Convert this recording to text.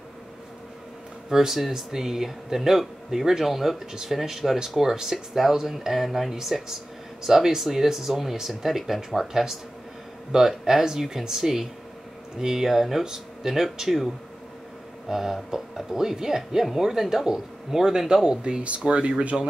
Versus the Note, the original Note that just finished, got a score of 6,096. So obviously this is only a synthetic benchmark test, but as you can see, the Note 2, I believe, yeah, more than doubled the score of the original.